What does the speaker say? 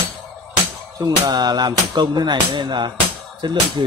Chung là làm thủ công thế này nên là chất lượng thì.